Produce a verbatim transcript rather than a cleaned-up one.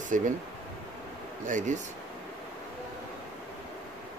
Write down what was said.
Seven like this.